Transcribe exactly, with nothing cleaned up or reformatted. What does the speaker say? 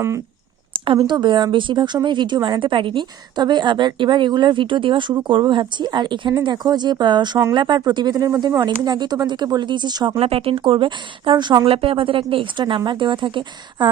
আমি তো বেশিরভাগ সময় ভিডিও বানাতে পারিনি, তবে আবার এবার রেগুলার ভিডিও দেওয়া শুরু করবো ভাবছি। আর এখানে দেখো যে সংলাপ আর প্রতিবেদনের মধ্যে আমি অনেকদিন আগেই তোমাদেরকে বলে দিয়েছি সংলাপ অ্যাটেন্ড করবে, কারণ সংলাপে আমাদের একটা এক্সট্রা নাম্বার দেওয়া থাকে।